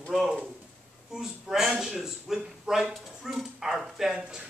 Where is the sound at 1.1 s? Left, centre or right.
Centre.